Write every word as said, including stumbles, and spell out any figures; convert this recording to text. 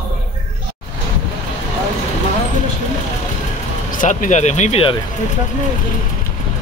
साथ में जा रहे हैं, वहीं पे जा रहे हैं। एक साथ में।